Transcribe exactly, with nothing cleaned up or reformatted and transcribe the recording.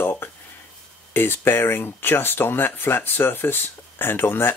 Is bearing just on that flat surface and on that.